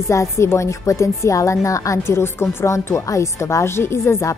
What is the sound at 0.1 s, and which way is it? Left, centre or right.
A woman's voice, left.